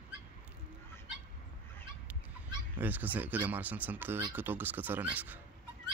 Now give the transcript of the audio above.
Vezi cât de mari sunt, sunt cât o gâscă țărănească.